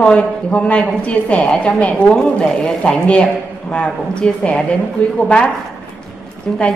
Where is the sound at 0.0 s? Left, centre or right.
Centre.